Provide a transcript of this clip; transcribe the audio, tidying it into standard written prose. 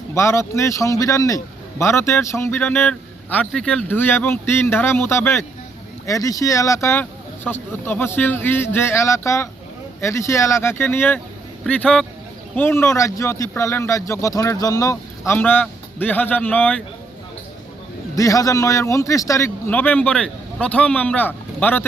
ভারতনি সংবিধাননি, ভারতের সংবিধানের আর্টিকেল 2 এবং 3 ধারা মোতাবেক এডিসি এলাকা, তফসিলি যে এলাকা, এডিসি এলাকাকে নিয়ে পৃথক পূর্ণ রাজ্য তিপ্রাল্যান্ড রাজ্য গঠনের জন্য আমরা 2009-এর 29 তারিখ নভেম্বরে প্রথম আমরা ভারতের।